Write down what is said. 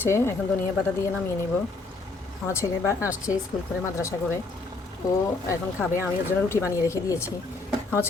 এখন ধনিয়া পাতা দিয়ে নামিয়ে নেব। আমার ছেলে বা আসছে স্কুল করে, মাদ্রাসা করে, ও এখন খাবে। আমি ওর জন্য রুটি বানিয়ে রেখে দিয়েছি। আমার।